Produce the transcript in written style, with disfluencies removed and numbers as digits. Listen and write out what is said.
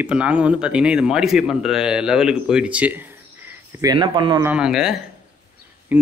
இப்போ நாங்கள் வந்து பார்த்திங்கன்னா இதை மாடிஃபை பண்ணுற லெவலுக்கு போயிடுச்சு. இப்போ என்ன பண்ணோன்னா நாங்கள்